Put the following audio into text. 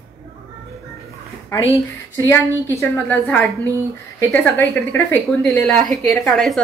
आणि श्रियांनी किचनमधला झाडणी हे ते सगळं इकडे तिकडे फेकून दिलेलं आहे. केर काढायचं.